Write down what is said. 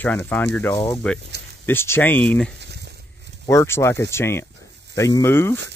Trying to find your dog, but this chain works like a champ. They can move.